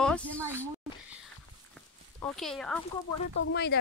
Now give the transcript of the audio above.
Ok, am coborât tocmai de